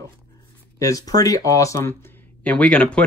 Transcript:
It's pretty awesome, and we're going to put